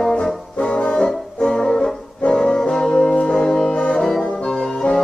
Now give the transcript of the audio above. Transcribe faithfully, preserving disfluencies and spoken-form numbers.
(no speech)